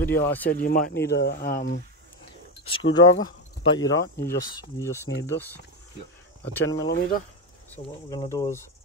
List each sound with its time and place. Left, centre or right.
0.0 s speech: centre
0.5 s speech: left
2.6 s speech: centre
6.9 s speech: left
7.7 s speech: centre